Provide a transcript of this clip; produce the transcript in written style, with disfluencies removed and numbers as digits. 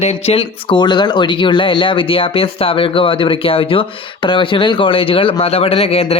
സ്കൂളുകൾ ഒഴികെയുള്ള എല്ലാ വിദ്യാഭ്യാസ സ്ഥാപനങ്ങൾക്കും അവധി പ്രഖ്യാപിച്ചു. പ്രൊഫഷണൽ കോളേജുകൾ, മതപഠന കേന്ദ്രങ്ങൾ.